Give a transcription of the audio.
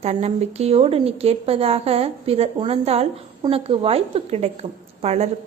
தன்னம்பிக்கையோடு நீ கேட்பதாக பிறர் உணர்ந்தால் உனக்கு வாய்ப்பு கிடைக்கும். பலருக்கு.